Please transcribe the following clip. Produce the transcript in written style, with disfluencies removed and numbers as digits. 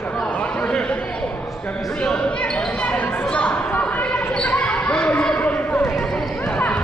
Not your hip. Just gotta be still.